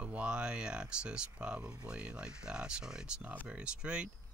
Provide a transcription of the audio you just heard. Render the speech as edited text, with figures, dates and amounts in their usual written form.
Y-axis, probably like that. Sorry, it's not very straight.